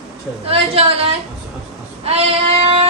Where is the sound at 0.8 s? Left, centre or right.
Centre.